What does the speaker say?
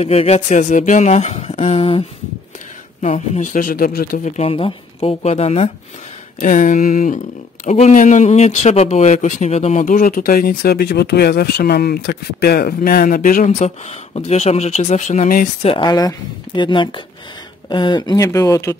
Segregacja zrobiona. No, myślę, że dobrze to wygląda, poukładane. Ogólnie no, nie trzeba było jakoś nie wiadomo dużo tutaj nic robić, bo tu ja zawsze mam tak w miarę na bieżąco, odwieszam rzeczy zawsze na miejsce, ale jednak nie było tutaj.